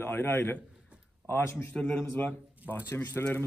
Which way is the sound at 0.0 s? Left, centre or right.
Left.